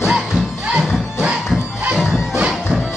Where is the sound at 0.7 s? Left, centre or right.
Centre.